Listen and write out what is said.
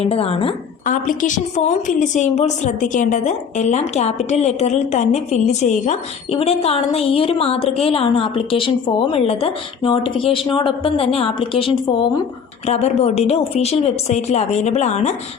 ചെയ്യേണ്ടതാണ്. Application form fill ചെയ്യുമ്പോൾ ശ്രദ്ധിക്കേണ്ടത് എല്ലാം ക്യാപിറ്റൽ ലെറ്ററിൽ തന്നെ ഫില്ല് ചെയ്യുക. ഇവിടെ കാണുന്ന ഈ ഒരു മാതൃകയിലാണ് ആപ്ലിക്കേഷൻ ഫോം ഉള്ളത്. നോട്ടിഫിക്കേഷനോടൊപ്പം തന്നെ ആപ്ലിക്കേഷൻ ഫോമും റബ്ബർ ബോർഡിന്റെ ഒഫീഷ്യൽ വെബ്സൈറ്റിൽ അവൈലബിൾ ആണ്.